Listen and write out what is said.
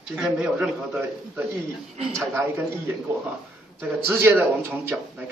今天没有任何的彩排跟预演过哈，这个直接的我们从脚来。